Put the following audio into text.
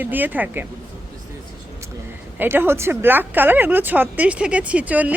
দিয়ে থাকে। এটা হচ্ছে ব্ল্যাক কালার, এগুলো 36 থেকে 46।